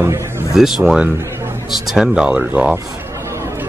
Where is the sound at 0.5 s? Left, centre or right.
Centre.